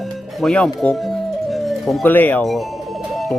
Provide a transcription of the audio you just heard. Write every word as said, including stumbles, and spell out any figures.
บ่ยอมกก ผมก็เลยเอา